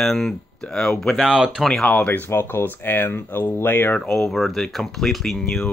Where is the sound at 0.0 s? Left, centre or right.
Centre.